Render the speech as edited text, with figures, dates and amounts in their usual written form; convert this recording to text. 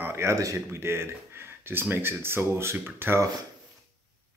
All the other shit we did just makes it so super tough.